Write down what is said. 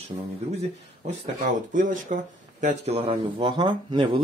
Шановні друзі, ось така от пилочка, 5 кг вага, невелика.